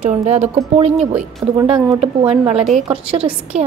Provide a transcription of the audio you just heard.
അതൊക്കെ പൊളിഞ്ഞു പോയി. അതുകൊണ്ട് അങ്ങോട്ട് പോകാൻ വളരെ കുറച്ച് റിസ്ക്കിയാണ്.